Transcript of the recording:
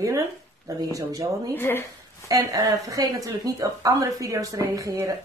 Winnen. Dat win je sowieso al niet. En vergeet natuurlijk niet op andere video's te reageren.